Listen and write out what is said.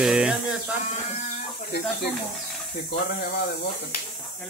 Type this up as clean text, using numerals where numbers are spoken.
Si corre se va de boca.